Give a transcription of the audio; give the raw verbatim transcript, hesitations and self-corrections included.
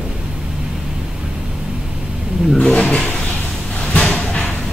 Load.